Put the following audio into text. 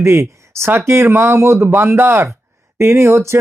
সাকির মাহমুদ বান্দার, তিনি হচ্ছেন।